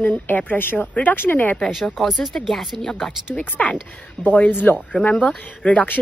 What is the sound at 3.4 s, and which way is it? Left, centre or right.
Speech, left.